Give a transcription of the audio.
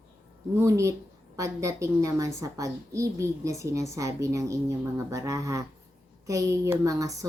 Ngunit pagdating naman sa pag-ibig na sinasabi ng inyong mga baraha, kayo yung mga